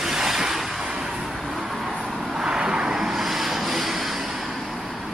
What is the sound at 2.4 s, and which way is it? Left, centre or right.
Vehicle, centre.